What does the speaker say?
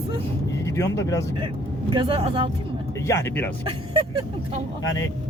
İyi gidiyorum da birazcık. Gaza azaltayım mı? Yani birazcık. Tamam. Yani.